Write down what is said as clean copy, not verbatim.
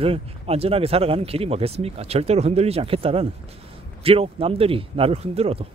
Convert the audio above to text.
안전하게 살아가는 길이 뭐겠습니까? 절대로 흔들리지 않겠다라는, 비록 남들이 나를 흔들어도.